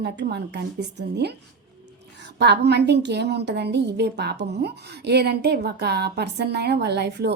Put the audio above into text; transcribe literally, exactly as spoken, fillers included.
మనకు కనిపిస్తుంది. పాపం అంటే ఇంకేముంటుందండి, ఇవే పాపము. ఏదంటే ఒక పర్సన్ అయినా వాళ్ళ లైఫ్లో.